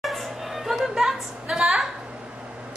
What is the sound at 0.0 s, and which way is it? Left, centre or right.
Music, centre.